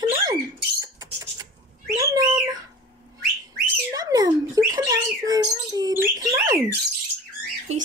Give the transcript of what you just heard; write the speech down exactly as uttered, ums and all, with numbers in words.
Come on. Num num. Num num. You come out and fly around, baby. Come on. You